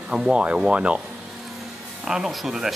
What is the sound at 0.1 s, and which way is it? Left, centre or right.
Speech, centre.